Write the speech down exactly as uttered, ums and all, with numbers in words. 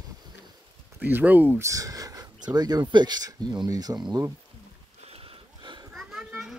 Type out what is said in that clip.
These roads, till they get them fixed, you gonna need something a little.